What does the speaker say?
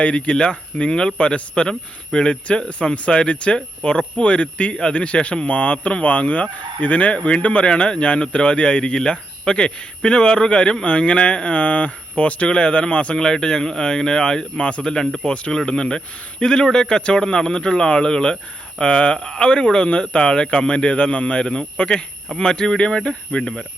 ആയിരിക്കില്ല. നിങ്ങൾ പരസ്പരം വിളിച്ച് സംസാരിച്ച് ഉറപ്പുവരുത്തി അതിനുശേഷം മാത്രം വാങ്ങുക. ഇതിന് വീണ്ടും പറയാണ്, ഞാൻ ഉത്തരവാദി ആയിരിക്കില്ല. ഓക്കെ, പിന്നെ വേറൊരു കാര്യം, ഇങ്ങനെ പോസ്റ്റുകൾ ഏതാനും മാസങ്ങളായിട്ട് ഞങ്ങൾ ഇങ്ങനെ മാസത്തിൽ 2 പോസ്റ്റുകൾ ഇടുന്നുണ്ട്. ഇതിലൂടെ കച്ചവടം നടന്നിട്ടുള്ള ആളുകൾ അവർ കൂടെ ഒന്ന് താഴെ കമൻറ്റ് ചെയ്താൽ നന്നായിരുന്നു. ഓക്കെ, അപ്പം മറ്റൊരു വീഡിയോ ആയിട്ട് വീണ്ടും വരാം.